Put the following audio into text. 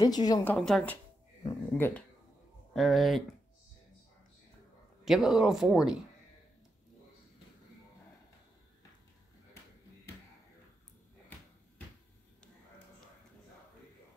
Did you some contact? Good. Alright. Give it a little 40.